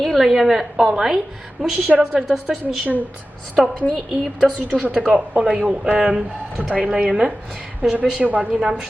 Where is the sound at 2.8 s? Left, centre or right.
Right.